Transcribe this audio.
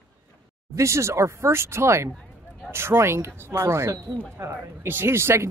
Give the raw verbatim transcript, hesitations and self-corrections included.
This is our first time trying Prime. It's his second.